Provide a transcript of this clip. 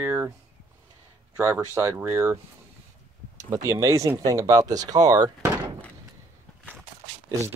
Rear, driver's side rear. But the amazing thing about this car is